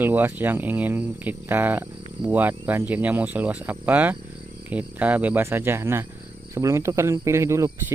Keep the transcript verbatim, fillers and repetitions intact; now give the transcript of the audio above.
Luas yang ingin kita buat banjirnya mau seluas apa, kita bebas saja. Nah, sebelum itu kalian pilih dulu.